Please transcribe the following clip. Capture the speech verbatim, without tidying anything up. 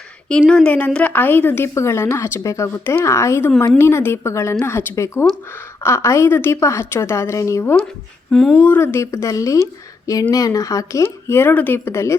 ಇನ್ನೊಂದೇನೆಂದರೆ ಐದು ದೀಪಗಳನ್ನು ಹಚ್ಚಬೇಕಾಗುತ್ತೆ. ಆ ಐದು ಮಣ್ಣಿನ ದೀಪಗಳನ್ನು ಹಚ್ಚಬೇಕು. ಆ ಐದು ದೀಪ ಹಚ್ಚೋದಾದರೆ ನೀವು ಮೂರು ದೀಪದಲ್ಲಿ ಎಣ್ಣೆಯನ್ನು ಹಾಕಿ, ಎರಡು ದೀಪದಲ್ಲಿ.